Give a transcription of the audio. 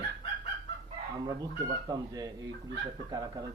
আমরা বুঝতে পারতাম যে এইগুলির সাথে কারা কারা।